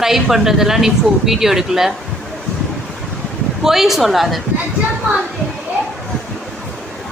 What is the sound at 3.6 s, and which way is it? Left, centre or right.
Speech, centre.